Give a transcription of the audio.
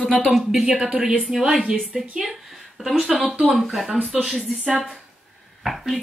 Вот на том белье, которое я сняла, есть такие, потому что оно тонкое, там 160.